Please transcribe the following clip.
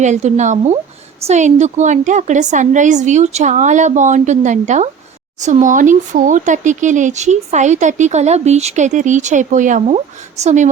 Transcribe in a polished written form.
వెళ్తున్నాము. సో ఎందుకు అంటే అక్కడ sun rise view చాలా బాగుంటుందంట. సో మార్నింగ్ 4:30కే లేచి 5:30 కల్లా బీచ్కి అయితే రీచ్ అయిపోయాము. సో మేము.